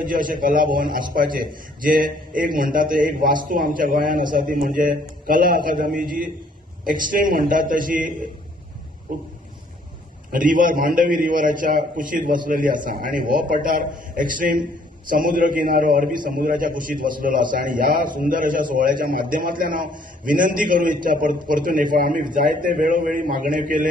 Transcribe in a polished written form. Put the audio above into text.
अशें कला भवन आसपाचें जे एक म्हणटा ते एक वास्तू आमच्या गोंयान आसा ती म्हणजे कला अकादमी, जी एक्स्ट्रीम म्हणटा तशी रिवर मांडवी रिवराच्या कुशीत वसलेली आसा आनी हो पठार एक्स्ट्रीम समुद्र किनारो अरबी समुद्राच्या कुशीत वसलेलो आसा. आनी ह्या सुंदर अशा सुवाळ्याच्या माध्यमांतल्यान हांव विनंती करूं इच्छा परतून एक फावट आमी जायते वेळोवेळी मागण्यो केले.